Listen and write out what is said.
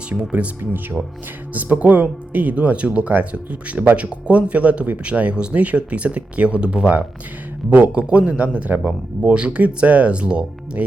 Йому, в принципі, нічого. Заспокою і йду на цю локацію. Тут бачу кокон фіолетовий, починаю його знищувати і все-таки його добиваю. Бо кокони нам не треба, бо жуки — це зло.